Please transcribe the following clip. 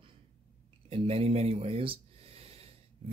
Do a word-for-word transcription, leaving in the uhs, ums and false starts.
In many, many ways.